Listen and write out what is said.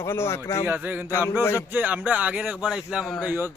ওখানেও আকরাম, ঠিক আছে, কিন্তু আমরাও সবচেয়ে, আমরা আগের একবার আইছিলাম, আমরা ইয়ত।